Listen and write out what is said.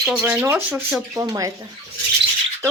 Виношу, щоб помити.